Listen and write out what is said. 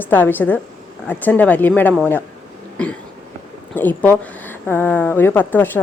സ്ഥാപിച്ചത് അച്ഛന്റെ വല്യമ്മയുടെ മോനാണ്. ഇപ്പോൾ ഒരു 10 വർഷം.